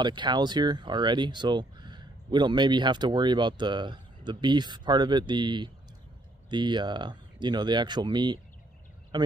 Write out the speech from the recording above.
Of cows here already, so we don't maybe have to worry about the beef part of it, the actual meat.